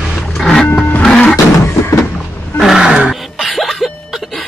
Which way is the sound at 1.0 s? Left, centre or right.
Centre.